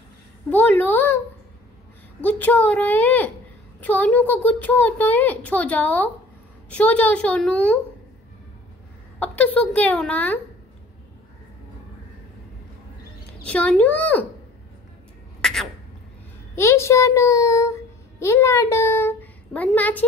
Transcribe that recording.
बोलो, गुच्छा हो रहा है सोनू का, गुच्छा होता है। सो जाओ, सो जाओ सोनू, अब तो सूख गए हो ना सोनू। ए सोनू, ए लाडो, बदमाशी।